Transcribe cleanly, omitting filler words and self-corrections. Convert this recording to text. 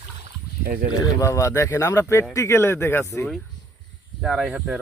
এই যে বাবা দেখেন, আমরা প্র্যাকটিক্যালে দেখাচ্ছি। 2 2.5 হাতের।